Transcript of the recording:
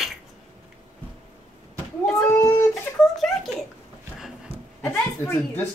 What? It's a cool jacket. I bet it's for you.